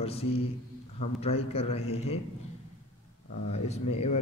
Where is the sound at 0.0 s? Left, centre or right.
Centre.